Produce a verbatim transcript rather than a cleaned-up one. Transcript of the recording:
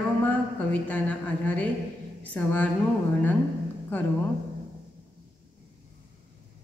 માં કવિતાના આધારે સવારનું વર્ણન કરો.